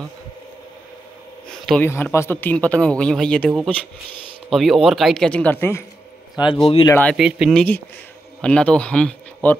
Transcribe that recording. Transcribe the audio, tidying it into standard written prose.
तो अभी हमारे पास तो 3 पतंगें हो गई हैं भाई, ये देखो कुछ। अभी और काइट कैचिंग करते हैं, शायद वो भी लड़ाए पेज पिन्नी की, वरना तो हम और।